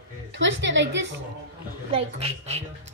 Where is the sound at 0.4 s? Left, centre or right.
Right.